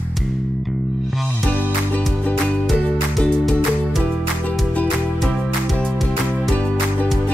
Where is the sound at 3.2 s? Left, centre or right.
Centre.